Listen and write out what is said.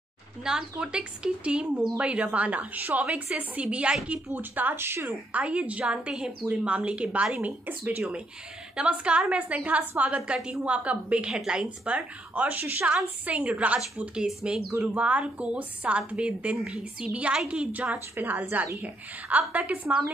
Narcotics की team Mumbai रवाना, शौविक से सीबीआई की पूछताछ शुरू। आइए जानते हैं पूरे मामले के बारे में इस वीडियो में। नमस्कार, मैं स्निग्धा स्वागत करती हूं आपका बिग हेडलाइंस पर। और सुशांत सिंह राजपूत केस में गुरुवार को 7वें दिन भी सीबीआई की जांच फिलहाल जारी है। अब तक इस मामले